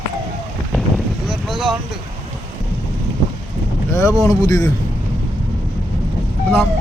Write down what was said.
ഇത് വരുന്നത് കാണുന്നുണ്ട്. പോണ് പുതിയത്.